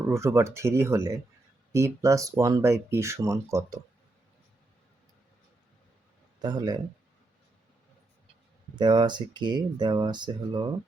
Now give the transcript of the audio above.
√3 হলে p plus 1 by p সমান কত? তাহলে দেওয়া আছে কি? দেওয়া আছে হলো